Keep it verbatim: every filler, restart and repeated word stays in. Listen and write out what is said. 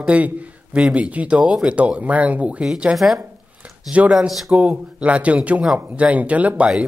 County vì bị truy tố về tội mang vũ khí trái phép. Jordan School là trường trung học dành cho lớp bảy.